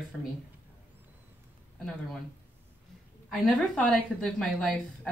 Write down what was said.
For me. Another one. I never thought I could live my life.